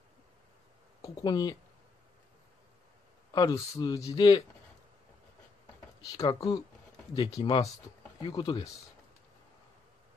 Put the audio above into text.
ここにある数字で比較できますということです。